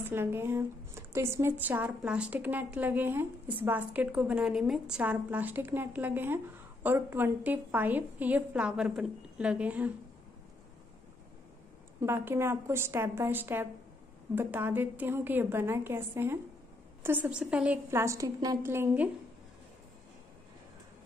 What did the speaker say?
लगे हैं। तो इसमें 4 प्लास्टिक नेट लगे हैं। इस बास्केट को बनाने में 4 प्लास्टिक नेट लगे हैं और 25 ये फ्लावर लगे हैं। बाकी मैं आपको step by step बता देती हूँ कि ये बना कैसे है। तो सबसे पहले एक प्लास्टिक नेट लेंगे।